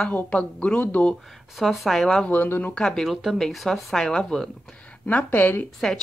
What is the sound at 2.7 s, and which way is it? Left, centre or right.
Speech, centre.